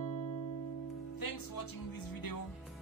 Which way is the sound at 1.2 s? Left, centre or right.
Left.